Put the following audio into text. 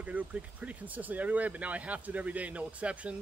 I do it pretty consistently everywhere, but now I have to do it every day, no exceptions.